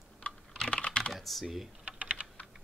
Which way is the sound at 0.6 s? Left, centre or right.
Left.